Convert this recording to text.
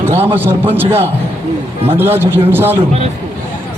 గ్రామ సర్పంచ్గా మండలాధ్యక్షుడు రెండుసార్లు.